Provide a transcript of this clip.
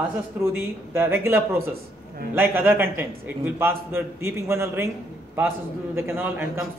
Passes through the regular process, like other contents. It will pass through the deep inguinal ring, passes through the canal and comes.